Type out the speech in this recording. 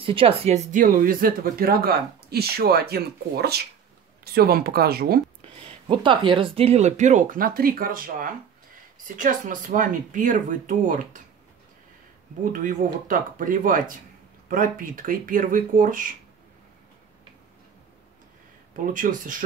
Сейчас я сделаю из этого пирога еще один корж. Все вам покажу. Вот так я разделила пирог на 3 коржа. Сейчас мы с вами первый торт. Буду его вот так поливать пропиткой, первый корж. Получился